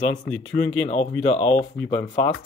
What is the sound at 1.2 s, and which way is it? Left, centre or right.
Speech, left.